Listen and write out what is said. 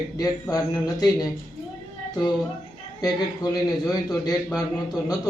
Date બહારનો નથી ને? તો પેકેટ ખોલીને જોયું તો ડેટ બહારનો તો નહોતો.